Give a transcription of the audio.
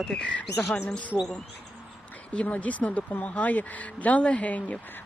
Загальним словом. І воно дійсно допомагає для легенів.